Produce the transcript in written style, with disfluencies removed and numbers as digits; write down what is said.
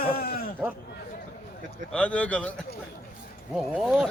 Hadi bakalım. Oo.